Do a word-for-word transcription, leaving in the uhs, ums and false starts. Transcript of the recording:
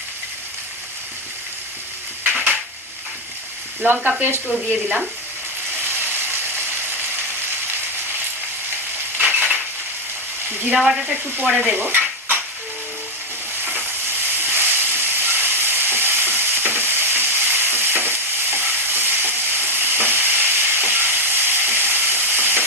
লঙ্কা পেস্টও দিয়ে দিলাম। জিরা বাটাটা একটু পরে দেব।